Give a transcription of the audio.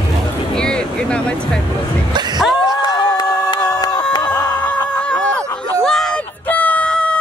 You're not my type. Oh! Let's go!